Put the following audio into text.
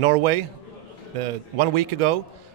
Norway one week ago.